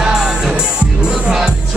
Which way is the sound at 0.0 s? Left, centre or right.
Centre.